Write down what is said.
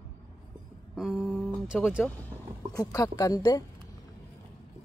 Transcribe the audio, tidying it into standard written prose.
저거죠? 국화간데.